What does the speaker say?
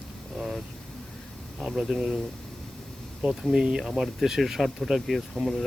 আর আমরা যেন প্রথমেই আমার দেশের স্বার্থটাকে সামনে।